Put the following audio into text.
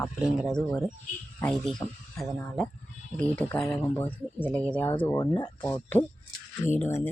அப்படிங்கிறது ஒரு ஐதீகம். அதனால் வீடு கழுவும் போது இதில் ஏதாவது ஒன்று போட்டு வீடு வந்து.